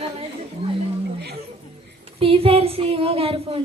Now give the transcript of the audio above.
Free fire CEO గారు phone.